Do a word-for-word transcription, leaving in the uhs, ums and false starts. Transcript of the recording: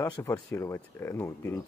И форсировать, э, ну, перейти.